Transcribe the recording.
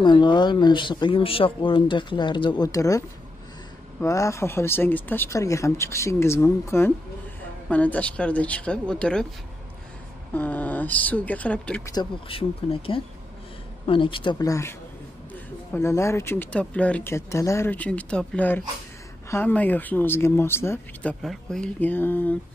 Bemalol mana shunaqa yumshoq o'rindiqlarda o'tirib va xohlasangiz tashqariga ham chiqishingiz mumkin. Mana tashqarida chiqib o'tirib, suvga qarab turib kitob o'qish mumkin ekan. Mana kitoblar. Bolalar uchun kitoblar, kattalar uchun kitoblar, hamma yoshni o'ziga moslab kitoblar qo'yilgan.